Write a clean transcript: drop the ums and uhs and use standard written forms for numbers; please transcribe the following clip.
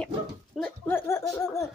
Look, look, look, look, look, look.